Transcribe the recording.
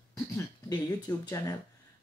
Their YouTube channel.